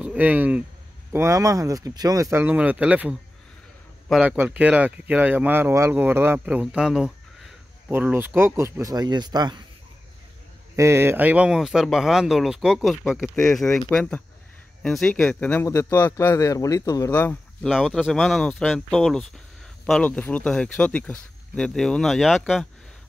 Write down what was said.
En, ¿cómo se llama? En la descripción está el número de teléfono para cualquiera que quiera llamar o algo, ¿verdad? Preguntando por los cocos, pues ahí está. Ahí vamos a estar bajando los cocos para que ustedes se den cuenta. En sí que tenemos de todas clases de arbolitos, ¿verdad? La otra semana nos traen todos los palos de frutas exóticas, desde una yaca.